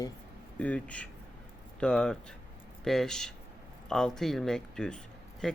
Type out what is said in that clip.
3, 4, 5, 6 ilmek düz.